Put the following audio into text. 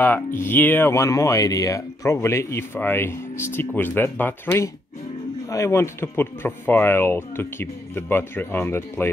Yeah, one more idea. Probably if I stick with that battery, I want to put profile to keep the battery on that plate.